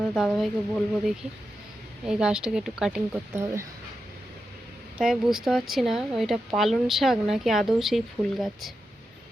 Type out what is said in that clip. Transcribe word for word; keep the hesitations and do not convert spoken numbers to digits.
দাদাভাইকে বলবো দেখি, এই গাছটাকে একটু কাটিং করতে হবে। তাই বুঝতে পারছি না ওইটা পালং শাক নাকি আদৌ সেই ফুল গাছ।